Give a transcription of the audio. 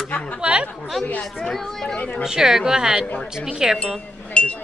What? Sure, go ahead. Just be careful.